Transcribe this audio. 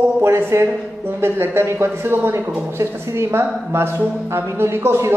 Puede ser un beta-lactámico antiseudomónico como ceftazidima más un aminoglicósido.